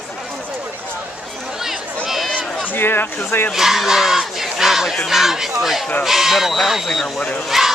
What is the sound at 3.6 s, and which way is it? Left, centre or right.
Battle cry, centre.